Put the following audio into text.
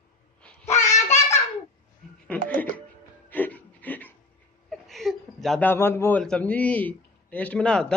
ज्यादा मत बोल, समझी? टेस्ट में ना।